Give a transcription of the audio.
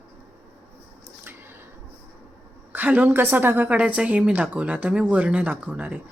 खालून कसा धागा काढायचा हे मी दाखवलं, आता मी वरनं दाखवणार आहे.